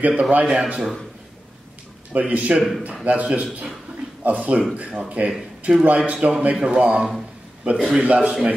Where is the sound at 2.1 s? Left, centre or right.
Right; by 8.0 s centre.